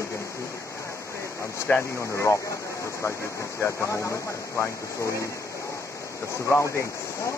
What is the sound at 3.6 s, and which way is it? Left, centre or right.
Speech, left.